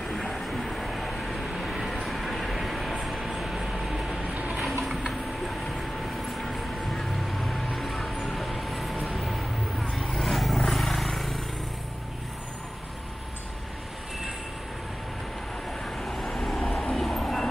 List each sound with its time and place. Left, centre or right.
0.1 s vehicle: centre
4.3 s a sound: right
4.6 s a sound: centre
6.3 s vehicle: centre
15.8 s vehicle: centre
17.1 s train: centre